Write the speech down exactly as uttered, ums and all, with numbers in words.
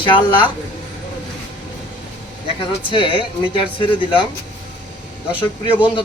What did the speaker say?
ইনশাআল্লাহ দেখা যাচ্ছে মিটার ছেড়ে দিলাম। দর্শক প্রিয় বন্ধু।